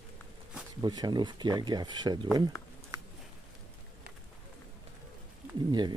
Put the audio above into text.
Z bocianówki, jak ja wszedłem. Nie wiem.